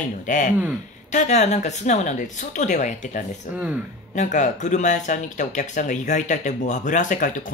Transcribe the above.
ので、ただなんか素直なので外ではやってたんです。なんか車屋さんに来たお客さんが胃が痛いって、もう油汗かいて。